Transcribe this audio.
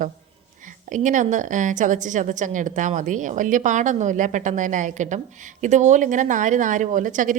ഇങ്ങനെ ഒന്ന് ചതച്ച് ചതച്ചങ്ങ് എടുത്താൽ മതി. വലിയ പാടൊന്നുമില്ല, പെട്ടെന്ന് തന്നെ ആയിക്കിട്ടും. ഇതുപോലെ ഇങ്ങനെ നാര് നാര് പോലെ ചകിരി.